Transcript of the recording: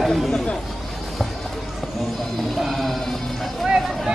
Umpan depan.